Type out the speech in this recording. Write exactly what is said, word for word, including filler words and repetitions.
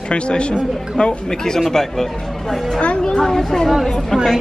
Train station. Oh, Mickey's on the back, look. I'm gonna Okay.